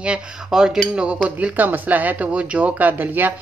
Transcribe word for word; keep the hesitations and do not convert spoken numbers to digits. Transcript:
है। और जिन लोगों को दिल का मसला है तो वो जौ का दलिया।